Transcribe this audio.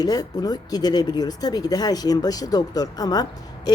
Bunu giderebiliyoruz. Tabii ki de her şeyin başı doktor ama